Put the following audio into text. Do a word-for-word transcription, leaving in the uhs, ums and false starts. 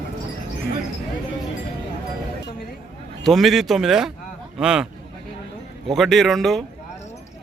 తొమ్మిది తొమ్మిదా? ఆ. ఒకటి రెండు.